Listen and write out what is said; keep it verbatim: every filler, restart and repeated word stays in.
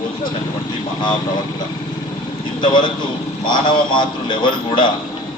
బోధించినటువంటి మహాప్రవక్త. ఇంతవరకు మానవ మాతృలు ఎవరు కూడా.